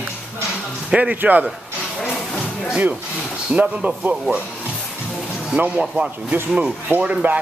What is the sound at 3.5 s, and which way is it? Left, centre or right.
Speech, right.